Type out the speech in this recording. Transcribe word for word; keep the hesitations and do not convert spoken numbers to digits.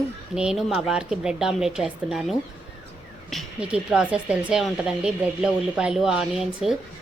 నేను మా వారికి బ్రెడ్ ఆమ్లెట్ చేస్తున్నాను. మీకు ఈ ప్రాసెస్ తెలిసే ఉంటుందండి. బ్రెడ్లో ఉల్లిపాయలు, ఆనియన్స్.